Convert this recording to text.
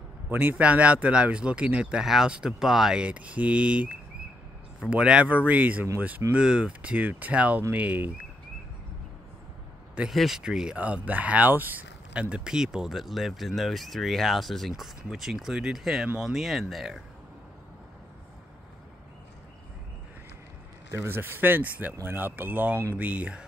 When he found out that I was looking at the house to buy it, he, for whatever reason, was moved to tell me the history of the house and the people that lived in those three houses, which included him on the end there. There was a fence that went up along the